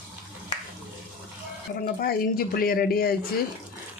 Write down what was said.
பாருங்கப்பா, இஞ்சி புளியை ரெடி ஆயிடுச்சு.